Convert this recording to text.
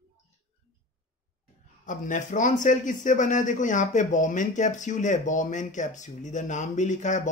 अब nephron cell किससे बना है? देखो यहाँ पे बॉमेन कैप्सूल है, बॉमेन कैप्सूल, इधर नाम भी लिखा है।